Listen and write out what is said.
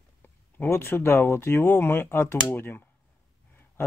Вот сюда вот его мы отводим.